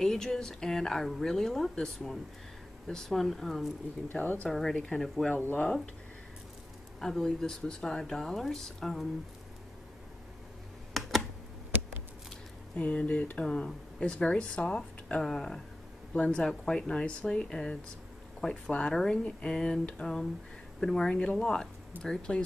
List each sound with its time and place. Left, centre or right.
0.0 s speech: centre
4.1 s speech: left
4.5 s speech: centre
5.3 s speech: left
7.0 s speech: centre
10.9 s computer keyboard: centre
12.7 s speech: left
16.1 s speech: centre